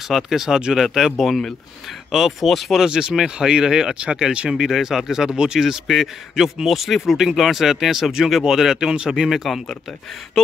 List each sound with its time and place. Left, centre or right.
0.1 s speech: centre
0.8 s speech: centre
2.7 s speech: centre
4.5 s speech: centre
9.3 s speech: centre